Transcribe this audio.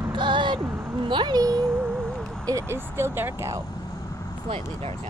Good morning. It is still dark out. Slightly dark out.